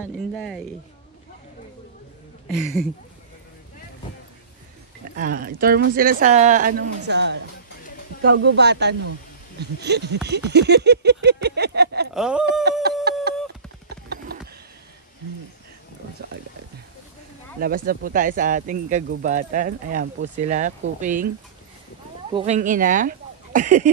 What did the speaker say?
Inday. Ah, tour mo sila sa ano sa kagubatan mo. Oh! Labas na po tayo sa ating kagubatan. Ayan po sila, cooking. Cooking ina.